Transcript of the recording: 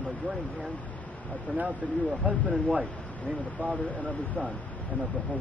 By joining hands, I pronounce that you are husband and wife, in the name of the Father, and of the Son, and of the Holy.